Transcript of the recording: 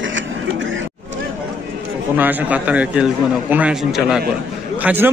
G'unajin qatorga keldik mana, g'unajinchalar ko'rib. Qanchadan?